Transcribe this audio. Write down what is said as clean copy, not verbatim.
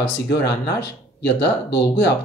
Tedavisi görenler ya da dolgu.